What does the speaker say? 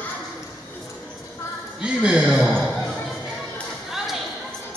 Female.